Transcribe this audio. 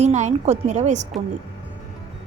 And కొత్తిమీర వేసుకోండి.